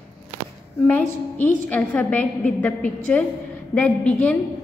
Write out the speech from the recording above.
Match each alphabet with the picture that begin.